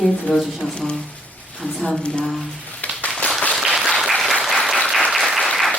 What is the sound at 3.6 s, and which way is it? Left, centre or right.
Applause, centre.